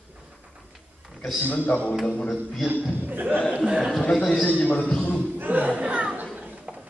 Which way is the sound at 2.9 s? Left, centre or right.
Right.